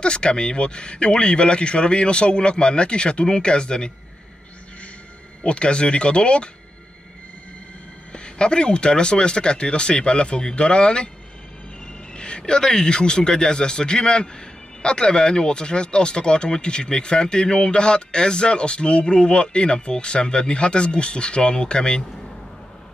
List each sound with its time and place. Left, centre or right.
0.0 s speech: left
5.4 s speech: left
8.1 s speech: left
12.2 s speech: left